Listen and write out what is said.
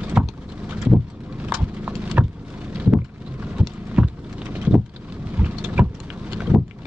(no speech)